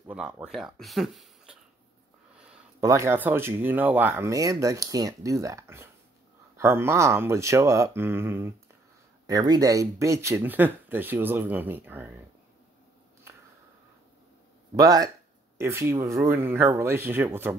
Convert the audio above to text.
Will not work out. But like I told you, you know why Amanda can't do that. Her mom would show up every day bitching that she was living with me. All right. But if she was ruining her relationship with her